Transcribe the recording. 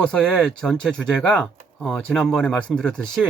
서의 전체 주제가 지난번에 말씀드렸듯이.